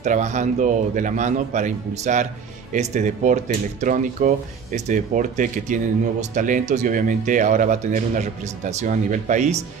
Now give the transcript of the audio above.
Trabajando de la mano para impulsar este deporte electrónico, este deporte que tiene nuevos talentos y obviamente ahora va a tener una representación a nivel país.